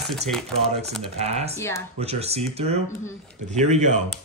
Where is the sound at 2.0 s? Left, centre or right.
Centre.